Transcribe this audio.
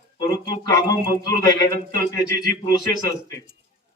परंतु कामं मंजूर झाल्यानंतर त्याची जी प्रोसेस असते.